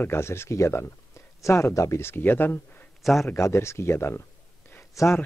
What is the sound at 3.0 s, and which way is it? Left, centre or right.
Speech, centre.